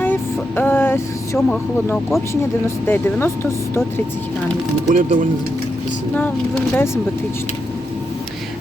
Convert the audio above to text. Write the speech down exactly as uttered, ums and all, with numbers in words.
Е, сьомга холодного копчення, дев'яносто дев'ять дев'яносто, сто тридцять грамів. Ну, колір довольно красивый. Да, виглядає симпатично.